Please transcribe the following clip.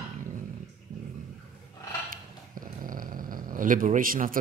Liberation of the